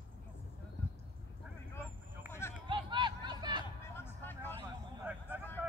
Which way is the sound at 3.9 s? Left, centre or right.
Centre.